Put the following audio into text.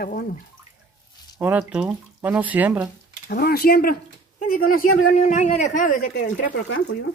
Abono. Ahora tú, bueno, siembra. Ahora siembro. ¿Quién dice que no siembro? Yo ni un año he dejado desde que entré por el campo yo.